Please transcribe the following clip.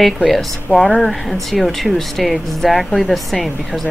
Aqueous, water and CO2 stay exactly the same because